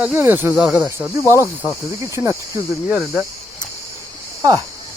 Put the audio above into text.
Görüyorsunuz arkadaşlar, bir balık tutak dedik, içine tükürdüm yerinde. Ha.